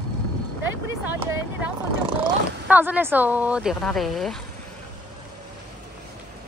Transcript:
ད་ཧི་པུ་རི་ཟ་འགྲོ་ཡ་ནི་རང་ཚོ་སྟོན་གོ། ད་ང་ཚོ་སླེབས་སོང་། དེ་ག་རང་རེད།